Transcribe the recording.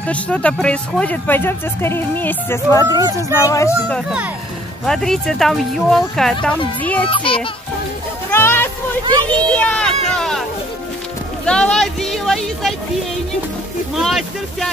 Тут что-то происходит, пойдемте скорее вместе смотреть, узнавать что-то. Смотрите, там елка, там дети. Здравствуйте, ребята! Заводила и затейник, мастер.